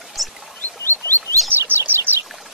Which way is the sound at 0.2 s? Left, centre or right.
Centre.